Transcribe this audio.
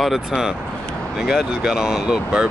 All the time. Nigga, I just got on a little Burberry.